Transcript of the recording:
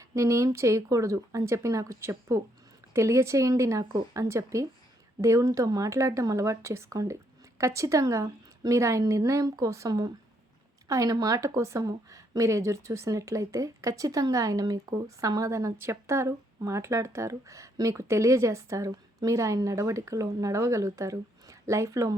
నేనేం చేయకూడదు అని చెప్పి నాకు చెప్పు, తెలియచేయండి నాకు అని చెప్పి దేవునితో మాట్లాడడం అలవాటు చేసుకోండి. ఖచ్చితంగా మీరు ఆయన నిర్ణయం కోసము, ఆయన మాట కోసము మీరు ఎదురు చూసినట్లయితే ఖచ్చితంగా ఆయన మీకు సమాధానం చెప్తారు, మాట్లాడతారు, మీకు తెలియజేస్తారు. మీరు ఆయన నడవడికలో నడవగలుగుతారు. లైఫ్లో.